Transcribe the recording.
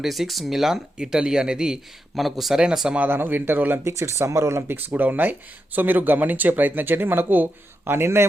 Six Milan, Italy అనేది మనకు సరైన సమాధానం. వింటర్ ఒలింపిక్స్, ఇటు సమ్మర్ ఒలింపిక్స్ కూడా ఉన్నాయి. సో మీరు గమనించే ప్రయత్నం చేయండి. మనకు ఆ నిర్ణయం.